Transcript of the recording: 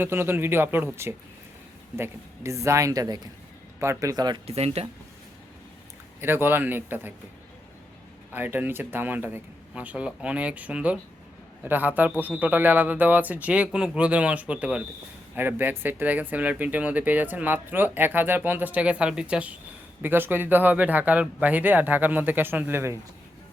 নতুন নতুন video upload হচ্ছে। দেখেন ডিজাইনটা দেখেন, পার্পেল কালার ডিজাইনটা। এটা গলার নেকটা থাকবে, আর এটার নিচের দামানটা দেখেন, মাশাআল্লাহ অনেক সুন্দর। এটা হাতার পোষণ টোটালি আলাদা দেওয়া আছে, যে কোনো গ্রোথের মানুষ পড়তে পারবে। আর এটা ব্যাক সাইডটা দেখেন, সিমিলার প্রিন্টের মধ্যে পেয়ে যাচ্ছেন মাত্র 1050 টাকায়। সার্ভিস চার্জ বিকাশ করে দিতে হবে ঢাকার বাইরে, আর ঢাকার মধ্যে cash on delivery.